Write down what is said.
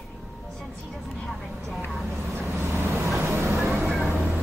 Since he doesn't have a dad.